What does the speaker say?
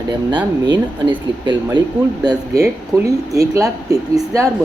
ડેમના મેઇન અને સ્લીપવેલ મળી કુલ 10 ગેટ ખોલી 1,33,000.